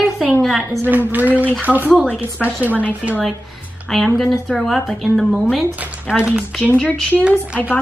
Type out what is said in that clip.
Another thing that has been really helpful, like especially when I feel like I am gonna throw up, like in the moment, are these ginger chews. I got